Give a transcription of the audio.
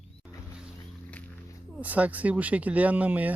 Saksıyı bu şekilde yanlamaya.